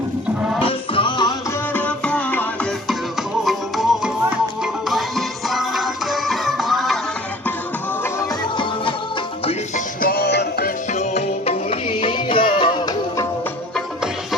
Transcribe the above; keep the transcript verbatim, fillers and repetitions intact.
सागर भारत हो, विश्वात शोभुनी राहो.